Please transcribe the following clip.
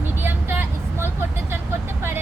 মিডিয়ামটা small করতে চান করতে পারেন।